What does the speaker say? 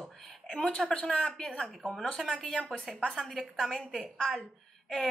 Muchas personas piensan que como no se maquillan, pues se pasan directamente al